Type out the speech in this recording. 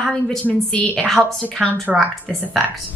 Having vitamin C, it helps to counteract this effect.